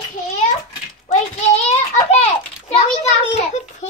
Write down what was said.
Here, right there. Okay, so we got it.